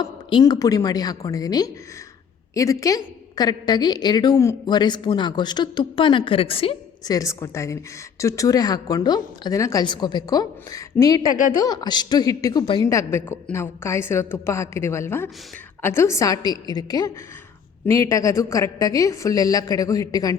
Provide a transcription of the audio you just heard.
ಇಂಗು ಪುಡಿ ಮಾಡಿ ಹಾಕ್ಕೊಂಡಿದ್ದೀನಿ. ಇದಕ್ಕೆ ಕರೆಕ್ಟಾಗಿ 2.5 ಸ್ಪೂನ್ ಆಗೋಷ್ಟು ತುಪ್ಪನ ಕರಗಿಸಿ ಸೇರಿಸ್ಕೊಳ್ತಾ ಇದ್ದೀನಿ. ಚೂಚೂರೆ ಹಾಕ್ಕೊಂಡು ಅದನ್ನು ಕಲಿಸ್ಕೋಬೇಕು. ನೀಟಾಗಿ ಅದು ಅಷ್ಟು ಹಿಟ್ಟಿಗೂ ಬೈಂಡ್ ಆಗಬೇಕು. ನಾವು ಕಾಯಿಸಿರೋ ತುಪ್ಪ ಹಾಕಿದ್ದೀವಲ್ವ, ಅದು ಸಾಟಿ ಇದಕ್ಕೆ ನೀಟಾಗಿ ಅದು ಕರೆಕ್ಟಾಗಿ ಫುಲ್ ಎಲ್ಲ ಕಡೆಗೂ ಹಿಟ್ಟಿಗೆ.